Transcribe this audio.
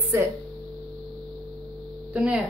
To ne.